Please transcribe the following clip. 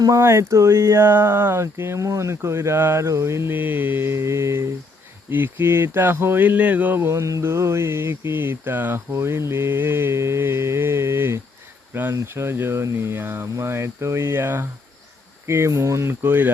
আমায় থইয়া কেমন কইরা রইলে। ই কিতা হইলে গো বন্ধু, ই কিতা হইলে, প্রাণ সজনী আমায় থইয়া কেমন কইরা।